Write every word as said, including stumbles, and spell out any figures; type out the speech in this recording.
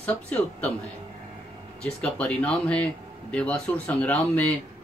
सबसे उत्तम है, जिसका परिणाम है देवासुर संग्राम में।